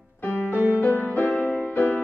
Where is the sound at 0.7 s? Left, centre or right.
Left.